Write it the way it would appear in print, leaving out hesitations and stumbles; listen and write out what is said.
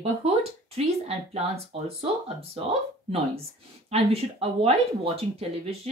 Neighborhood, trees and plants also absorb noise. And we should avoid watching television.